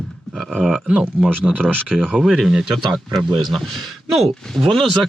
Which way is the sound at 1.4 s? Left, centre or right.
Centre.